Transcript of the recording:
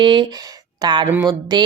তার মধ্যে।